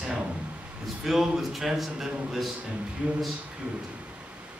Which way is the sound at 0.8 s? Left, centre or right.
Centre.